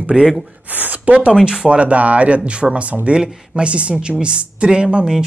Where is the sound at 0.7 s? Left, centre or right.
Right.